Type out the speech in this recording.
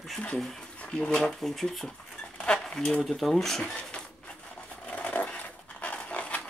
Пишите, буду рад поучиться делать это лучше.